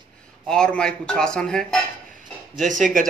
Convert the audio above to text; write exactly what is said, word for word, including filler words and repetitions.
और मैं कुछ आसन है जैसे गज।